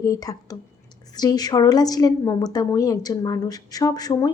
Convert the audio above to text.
থাকত। স্ত্রী সরলা ছিলেন মমতাময়ী একজন মানুষ, সব সময়।